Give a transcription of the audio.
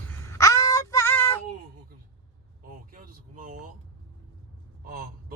아빠! 어우, 깨워줘서 고마워. 어.